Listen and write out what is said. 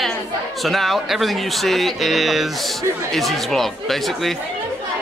So now everything you see is Izzy's vlog, basically.